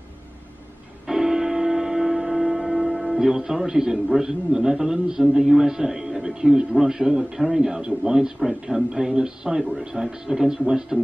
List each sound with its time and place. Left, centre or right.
1.0 s music: centre
3.1 s a man's voice: centre